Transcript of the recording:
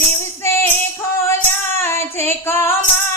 દિવસે ખોલ્યા છે. કમા.